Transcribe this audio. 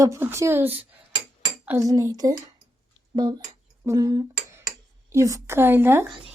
Kapatıyoruz. Adı neydi? Baba. Bunun yufkayla.